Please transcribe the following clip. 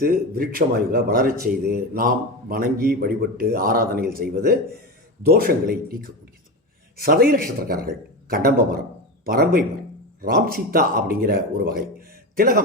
விருட்சமாக வளரச் செய்து நாம் வணங்கி வழிபட்டு ஆராதனைகள் செய்வது தோஷங்களை நீக்கக்கூடியது. சதய நட்சத்திரக்காரர்கள் கடம்ப மரம், பரம்பை மரம், ராம்சீதா அப்படிங்கிற ஒரு வகை, திலகம்.